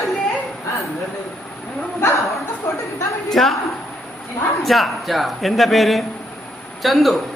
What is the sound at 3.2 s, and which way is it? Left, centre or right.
Speech, centre.